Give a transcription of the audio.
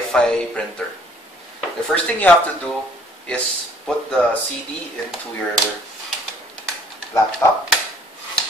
Wi-Fi printer. The first thing you have to do is put the CD into your laptop.